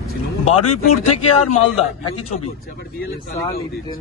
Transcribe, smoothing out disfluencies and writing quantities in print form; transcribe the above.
বারুইপুর থেকে আর মালদা একই ছবি।